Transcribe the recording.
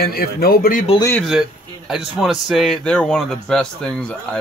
And if nobody believes it, I just want to say they're one of the best things I've